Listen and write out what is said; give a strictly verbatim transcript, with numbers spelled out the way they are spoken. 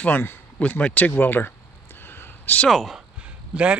Fun with my TIG welder. So that